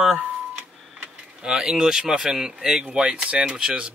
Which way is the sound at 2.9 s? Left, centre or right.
Right.